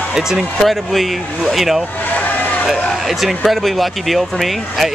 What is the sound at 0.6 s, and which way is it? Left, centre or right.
Speech, centre.